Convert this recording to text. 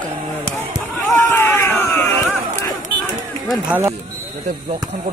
ইমান ভাল। যাতে ব্লকখন।